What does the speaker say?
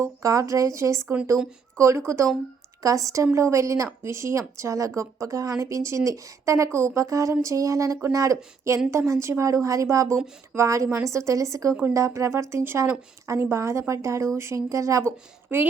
Car drive చేసుకుంటూ కొడుకుతో కష్టంలో వెళ్ళిన విషయం చాలా గొప్పగా అనిపించింది. తనకు ఉపకారం చేయాలనుకున్నాడు. ఎంత మంచివాడు హరిబాబు, వాడి మనసు తెలుసుకోకుండా ప్రవర్తించాను అని బాధపడ్డాడు శంకర్రావు. వీడియో.